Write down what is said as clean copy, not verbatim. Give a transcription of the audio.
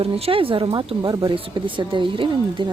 Чай з ароматом барбарису 59 гривень.